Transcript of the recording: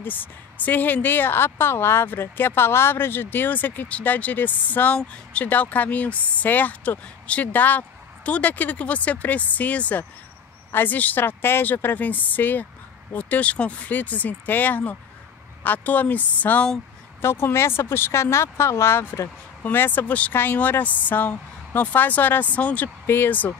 Se render à palavra, que a palavra de Deus é que te dá direção, te dá o caminho certo, te dá tudo aquilo que você precisa, as estratégias para vencer os teus conflitos internos, a tua missão. Então começa a buscar na palavra, começa a buscar em oração. Não faz oração de peso.